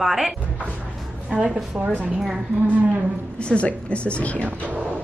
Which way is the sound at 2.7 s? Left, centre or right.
Right.